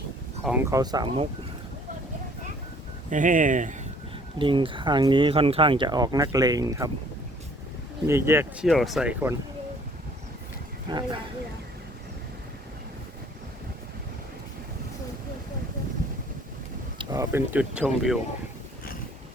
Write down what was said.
ของเขาสามมุก เฮ้ ลิงทางนี้ค่อนข้างจะออกนักเลงครับ มีแยกเขี้ยวใส่คน อ่ะ ก็เป็นจุดชมวิว